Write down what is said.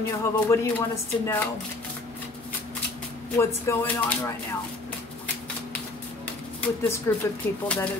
Yehovah, what do you want us to know? What's going on right now with this group of people that